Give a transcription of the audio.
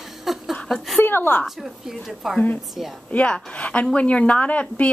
I've seen a lot. To a few departments, yeah. Yeah, and when you're not at